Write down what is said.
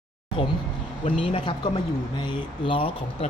ผมวันนี้นะครับก็มาอยู่ในล้อของตระ